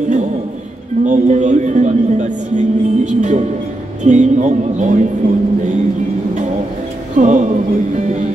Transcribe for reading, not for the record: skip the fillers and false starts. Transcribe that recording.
霧裏分不清影蹤，天空海闊你與我，可會記？